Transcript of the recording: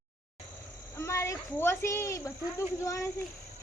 અમારે એક ભુવો છે, એ બધું દુઃખ જોવાને છે.